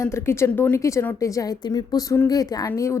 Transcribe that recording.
नंतर दोन्ही किचन ओटे जे आहेत ते मी पुसून घेते आणि.